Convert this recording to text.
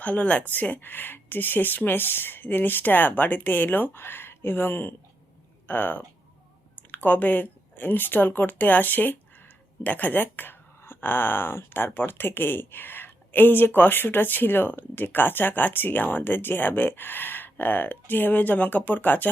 ভালো লাগছে যে শেষমেশ জিনিসটা বাড়িতে এলো এবং কবে ইনস্টল করতে আসে দেখা যাক। তারপর থেকেই এই যে কষ্টটা ছিল যে কাচাকাচি, আমাদের যেভাবে যেভাবে জামা কাপড় কাচা।